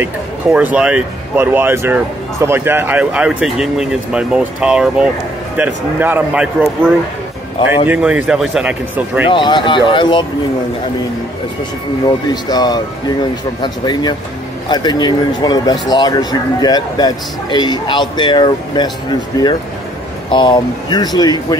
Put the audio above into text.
Coors Light, Budweiser, stuff like that. I would say Yuengling is my most tolerable. That it's not a microbrew. And Yuengling is definitely something I can still drink. No, I love Yuengling. I mean, especially from the Northeast. Yuengling's from Pennsylvania. I think Yuengling is one of the best lagers you can get. That's a out there mass-produced beer. Usually when